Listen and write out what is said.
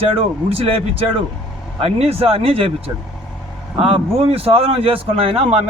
గుడిసెలు వేపించాడు, అన్నీ చేపించాడు. ఆ భూమి శోధనం చేసుకున్న ఆయన మా.